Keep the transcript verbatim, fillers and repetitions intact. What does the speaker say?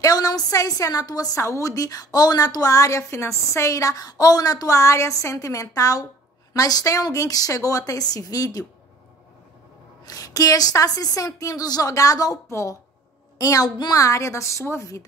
Eu não sei se é na tua saúde, ou na tua área financeira, ou na tua área sentimental, mas tem alguém que chegou até esse vídeo que está se sentindo jogado ao pó em alguma área da sua vida.